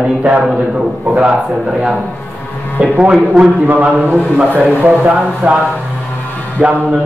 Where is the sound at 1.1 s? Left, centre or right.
Right.